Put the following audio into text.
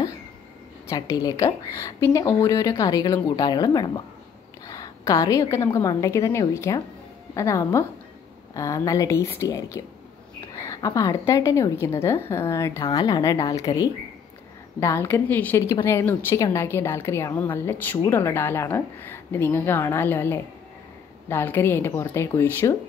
ചട്ടിയിലേക്ക്. പിന്നെ ഓരോരോ കറികളും കൂട്ടാനുകളും വിളമ്പാം. കറിയൊക്കെ നമുക്ക് മണ്ടയ്ക്ക് തന്നെ ഒഴിക്കാം, അതാകുമ്പോൾ നല്ല ടേസ്റ്റി ആയിരിക്കും. അപ്പോൾ അടുത്തായിട്ട് തന്നെ ഒഴിക്കുന്നത് ഡാലാണ്, ഡാൽ കറി. ഡാൽ കറി ശരിക്കും പറഞ്ഞാൽ ഇന്ന് ഉച്ചയ്ക്ക് ഉണ്ടാക്കിയ ഡാൽ കറിയാണ്. നല്ല ചൂടുള്ള ഡാലാണ്. ഇത് നിങ്ങൾക്ക് കാണാമല്ലോ അല്ലേ. ഡാൽ കറി അതിന്റെ പുറത്തേക്ക് ഒഴിച്ചു.